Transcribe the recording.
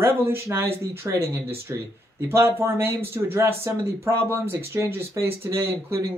Revolutionize the trading industry. The platform aims to address some of the problems exchanges face today, including